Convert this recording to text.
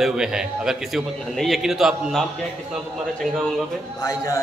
हुए हैं। अगर किसी को नहीं यकीन है तो आप नाम क्या है, किस नाम से तुम्हारा चंगा वंगा पे? भाईजान।